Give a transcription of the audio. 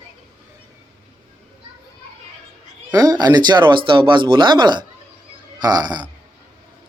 हां, आणि 4 वाजता बास बोला हा बाळा. हां हां.